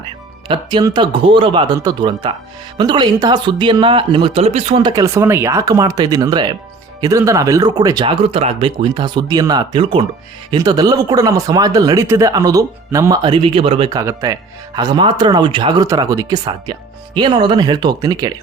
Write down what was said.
ಅತ್ಯಂತ ಘೋರವಾದಂಥ ದುರಂತ. ಬಂಧುಗಳೇ, ಇಂತಹ ಸುದ್ದಿಯನ್ನ ನಿಮಗೆ ತಲುಪಿಸುವಂಥ ಕೆಲಸವನ್ನ ಯಾಕೆ ಮಾಡ್ತಾ ಇದ್ದೀನಿ ಅಂದ್ರೆ, ಇದರಿಂದ ನಾವೆಲ್ಲರೂ ಕೂಡ ಜಾಗೃತರಾಗಬೇಕು. ಇಂತಹ ಸುದ್ದಿಯನ್ನ ತಿಳ್ಕೊಂಡು ಇಂಥದ್ದೆಲ್ಲವೂ ಕೂಡ ನಮ್ಮ ಸಮಾಜದಲ್ಲಿ ನಡೀತಿದೆ ಅನ್ನೋದು ನಮ್ಮ ಅರಿವಿಗೆ ಬರಬೇಕಾಗತ್ತೆ. ಆಗ ಮಾತ್ರ ನಾವು ಜಾಗೃತರಾಗೋದಿಕ್ಕೆ ಸಾಧ್ಯ. ಏನು ಅನ್ನೋದನ್ನು ಹೇಳ್ತಾ ಹೋಗ್ತೀನಿ, ಕೇಳಿ.